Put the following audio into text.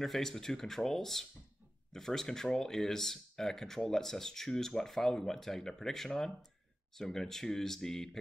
Interface with two controls. The first control is control lets us choose what file we want to get a prediction on. So I'm going to choose the